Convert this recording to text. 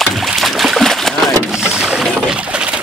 Nice.